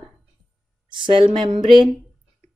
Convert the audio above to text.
Cell membrane.